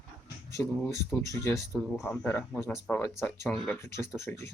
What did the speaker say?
Przy 232 amperach można spawać ciągle, przy 360.